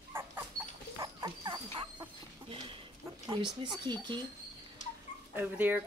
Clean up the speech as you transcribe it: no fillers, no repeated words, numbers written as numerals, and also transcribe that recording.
Here's Miss Kiki over there.